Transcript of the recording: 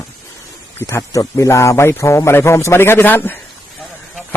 พี่ทัศน์จดเวลาไว้พร้อมอะไรพร้อมสวัสดีครับพี่ทัศน์